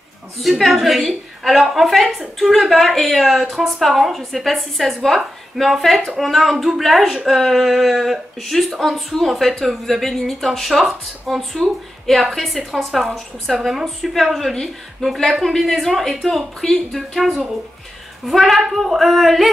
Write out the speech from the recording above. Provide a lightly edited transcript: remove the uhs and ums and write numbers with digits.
Super joli. Alors en fait tout le bas est transparent, je sais pas si ça se voit, mais en fait on a un doublage juste en dessous. En fait vous avez limite un short en dessous et après c'est transparent. Je trouve ça vraiment super joli. Donc la combinaison était au prix de 15 €. Voilà pour les